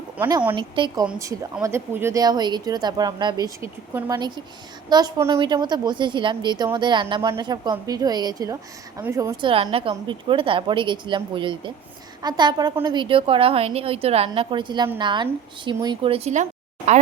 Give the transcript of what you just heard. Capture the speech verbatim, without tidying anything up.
মানে অনেকটাই কম ছিল। আমাদের পুজো দেওয়া হয়ে গেছিলো, তারপর আমরা বেশ কিছুক্ষণ মানে কি দশ পনেরো মিনিটের মতো বসেছিলাম, যেহেতু আমাদের রান্না বান্না সব কমপ্লিট হয়ে গেছিলো। আমি সমস্ত রান্না কমপ্লিট করে তারপরে গেছিলাম পুজো দিতে। আর তারপরে কোনো ভিডিও করা হয়নি। ওই তো রান্না করেছিলাম নান, সিমুই করেছিলাম। আর।